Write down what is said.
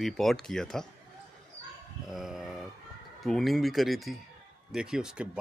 Report किया था, pruning भी करी थी। देखिए उसके।